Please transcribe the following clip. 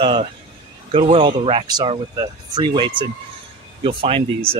Go to where all the racks are with the free weights and you'll find these.